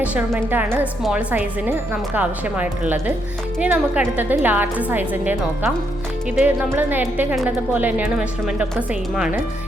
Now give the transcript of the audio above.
മെഷർമെന്റാണ് small സൈസിന് നമുക്ക് ആവശ്യമായിട്ടുള്ളത്. ഇനി നമുക്കടുത്തത് ലാർജ് സൈസിന്റെ നോക്കാം. ഇത് നമ്മൾ നേരത്തെ കണ്ടതുപോലെ തന്നെയാണ്, മെഷർമെന്റ് ഒക്കെ സെയിം ആണ്.